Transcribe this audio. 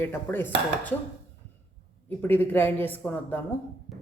వేసుకోవచ్చు. ఇప్పుడు ఇది గ్రైండ్ చేసుకొని వద్దాము.